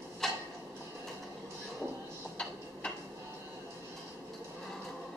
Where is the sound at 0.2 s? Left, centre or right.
Centre.